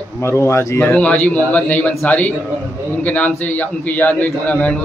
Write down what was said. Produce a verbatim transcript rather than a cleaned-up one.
मरहूम हाजी मरहूम हाजी मोहम्मद नईम अंसारी, उनके नाम से या उनकी याद में टूर्नामेंट।